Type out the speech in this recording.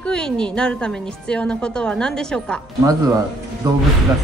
育員になるために必要なことは何でしょうか？まずは動物が